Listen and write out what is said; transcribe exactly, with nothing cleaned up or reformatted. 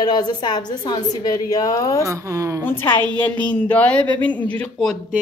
دراز سبز سانسیوریاست. اون تاییه لینداه، ببین اینجوری قده.